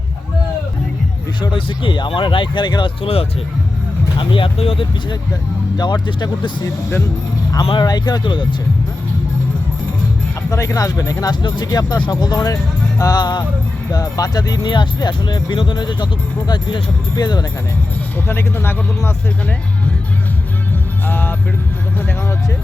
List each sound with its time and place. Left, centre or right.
1.4 s speech: left
4.2 s speech: left
5.7 s speech: left
7.7 s speech: left
10.5 s speech: left
11.3 s speech: left
13.9 s speech: left
18.3 s speech: left
21.1 s music: left